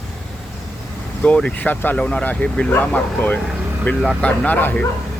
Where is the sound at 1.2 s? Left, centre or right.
Centre.